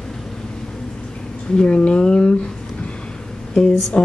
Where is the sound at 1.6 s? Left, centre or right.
Left.